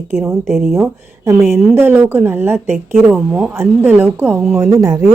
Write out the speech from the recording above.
தைக்கிறோம்னு தெரியும். நம்ம எந்த அளவுக்கு நல்லா தைக்கிறோமோ அந்த அளவுக்கு அவங்க வந்து நிறைய.